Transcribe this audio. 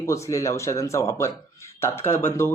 पोचलेल्या औषधांचा वापर तात्काळ बंद होऊ.